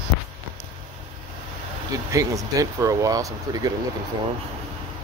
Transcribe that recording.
Did paintless dent for a while, so I'm pretty good at looking for them.